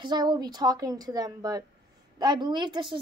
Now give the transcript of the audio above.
Because I will be talking to them, but I believe this is